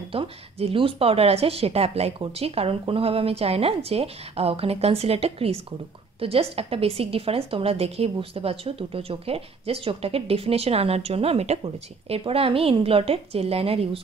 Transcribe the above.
একদম যে loose powder আছে সেটা অ্যাপ্লাই করছি, কারণ কোনোভাবে আমি চাই না যে ওখানে কনসিলারটা ক্রিজ করুক। তো জাস্ট একটা বেসিক ডিফারেন্স তোমরা দেখেই বুঝতে পারছো দুটো চোখের, জাস্ট চোখটাকে ডেফিনেশন আনার জন্য আমি এটা করেছি। এরপরে আমি ইনগ্লটের jail liner use.